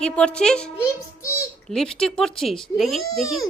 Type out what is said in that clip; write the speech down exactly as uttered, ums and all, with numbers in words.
কি পরছিস? Lipstick. Lipstick পরছিস? দেখি দেখি।